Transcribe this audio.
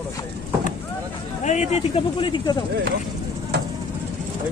यति यतिक त पुकुले।